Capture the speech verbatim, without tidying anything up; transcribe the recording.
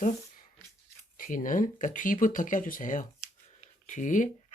또 뒤는, 그러니까 뒤부터 껴주세요. 뒤.